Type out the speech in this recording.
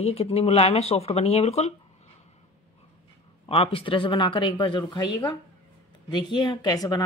देखिए कितनी मुलायम है, सॉफ्ट बनी है बिल्कुल। आप इस तरह से बनाकर एक बार ज़रूर खाइएगा। देखिए कैसे बना।